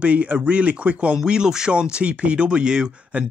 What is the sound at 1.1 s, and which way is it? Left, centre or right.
Speech, centre.